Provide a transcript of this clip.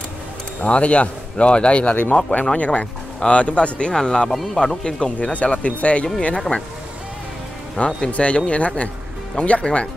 Đó, thấy chưa? Rồi đây là remote của em nó nha các bạn. Chúng ta sẽ tiến hành là bấm vào nút trên cùng thì nó sẽ là tìm xe giống như SH các bạn. Đó, tìm xe giống như SH nè, chống dắt này các bạn.